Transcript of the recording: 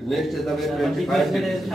Next যাবে 25 degree.